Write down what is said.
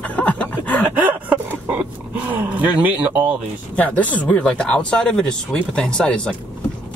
There's meat in all these. Yeah, this is weird. Like, the outside of it is sweet, but the inside is like